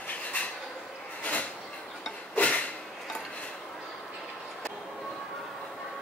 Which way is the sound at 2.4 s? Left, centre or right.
Left.